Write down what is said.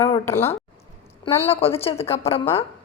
விட்டுறலாம். நல்லா கொதித்ததுக்கப்புறமா.